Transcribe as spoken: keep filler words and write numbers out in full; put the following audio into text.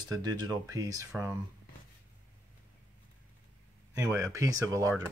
Just a digital piece from, anyway, a piece of a larger.